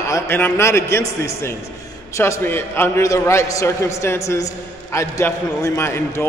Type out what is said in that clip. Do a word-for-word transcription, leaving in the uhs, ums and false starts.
And I'm not against these things. Trust me, under the right circumstances, I definitely might indulge.